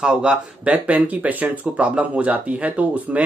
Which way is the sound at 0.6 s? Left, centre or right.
Right.